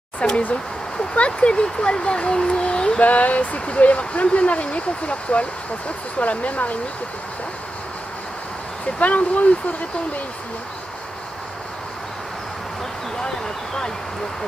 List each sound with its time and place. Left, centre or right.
0.2 s speech: left
1.5 s speech: left
2.6 s a sound: left
3.0 s speech: left
9.0 s speech: left